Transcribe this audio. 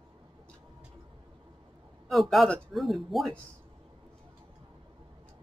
Oh god, that's really moist.